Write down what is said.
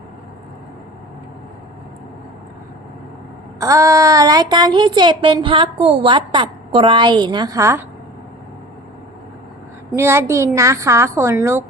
รายการที่7เป็นพระกุวัดตักไกรนะคะ เนื้อดินนะคะคนลูก